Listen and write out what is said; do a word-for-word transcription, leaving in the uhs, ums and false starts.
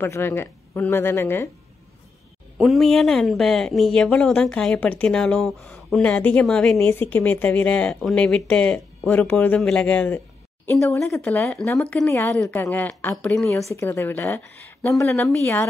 படுறாங்க. உண்மைதானங்க? உண்மையான அன்பை நீ எவ்வளவுதான் காயப்படுத்தினாலும் உன்னை அதிகமாகவே நேசிக்குமே தவிர உன்னை விட்டு ஒரு பொழுதும் விலகாது. இந்த உலகத்தில் நமக்குன்னு யார் இருக்காங்க அப்படின்னு யோசிக்கிறத விட நம்மளை நம்பி யார்.